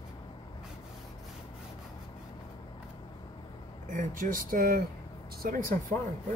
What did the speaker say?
And just having some fun.